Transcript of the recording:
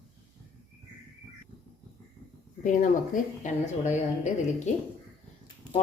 പിന്നെ നമുക്ക് എണ്ണ ചൂടായി വന്നിട്ട് ഇതിലേക്ക്.